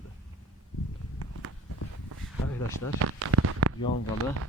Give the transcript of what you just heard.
Arkadaşlar, Yongalı.